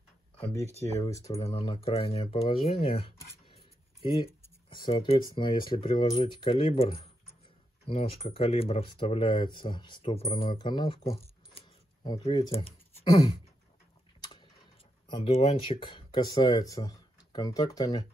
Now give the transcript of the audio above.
Объектив выставлено на крайнее положение. И, соответственно, если приложить калибр, ножка калибра вставляется в стопорную канавку. Вот видите, одуванчик касается контактами.